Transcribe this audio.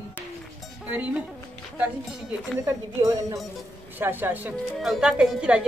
Karime, tashi ki shige, kin kar ki biye wayannan shashashin. Au ta kai in kira.